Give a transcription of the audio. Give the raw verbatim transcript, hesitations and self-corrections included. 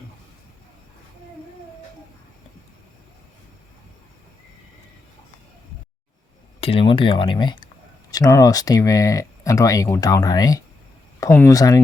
ဒီလိုမျိုးတွေ့ရပါလိမ့်မယ်ကျွန်တော်တော့ stable Android eightကို down ထားတယ်ဖုန်းမျိုးစားလေး။